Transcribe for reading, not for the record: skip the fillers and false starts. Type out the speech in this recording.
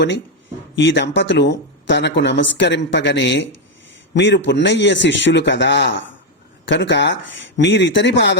ఈ దంపతులు తనకు నమస్కరింపగనే, మీరు పున్నయ్య శిష్యులు కదా, కనుక మీరితని పాద